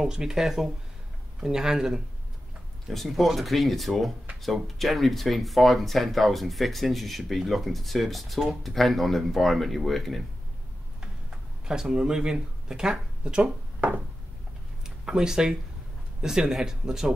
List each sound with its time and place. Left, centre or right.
0.0 s speech: centre
11.0 s tick-tock: centre
15.0 s speech: centre